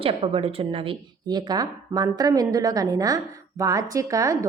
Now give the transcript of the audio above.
చెప్పబడుచున్నవి. ఇక మంత్రమెందులగనిన వాచిక.